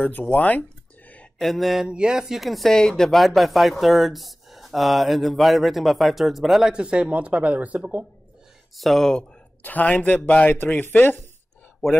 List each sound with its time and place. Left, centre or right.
0.0 s speech: left
1.4 s speech: centre
1.9 s speech: centre
6.7 s speech: centre
8.7 s speech: centre
9.6 s a man's voice: left